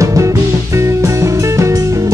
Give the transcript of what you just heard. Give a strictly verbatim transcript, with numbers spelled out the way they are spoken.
(no speech)